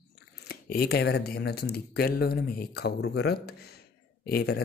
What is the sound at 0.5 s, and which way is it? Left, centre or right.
A man's voice, left.